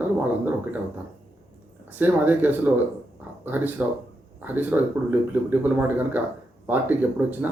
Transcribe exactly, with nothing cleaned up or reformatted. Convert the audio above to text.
వాళ్ళందరూ ఒకటే అవుతారు. సేమ్ అదే కేసులో హరీష్ రావు హరీష్ రావు ఎప్పుడు డిప్లొమాట్ కనుక పార్టీకి ఎప్పుడు వచ్చినా.